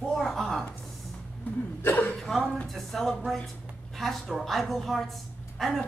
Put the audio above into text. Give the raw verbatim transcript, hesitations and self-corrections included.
For us, we come to celebrate Pastor Iglehart's anniversary.